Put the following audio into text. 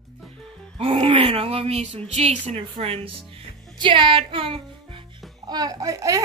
Oh man, I love me some Jason and Friends. Dad, I